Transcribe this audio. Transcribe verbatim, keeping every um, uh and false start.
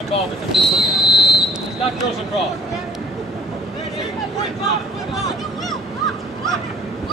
Involved in the physical game. It's not girls lacrosse.